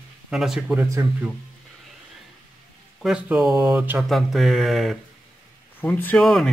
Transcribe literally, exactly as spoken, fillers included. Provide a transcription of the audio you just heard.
È una sicurezza in più. Questo c'ha tante funzioni.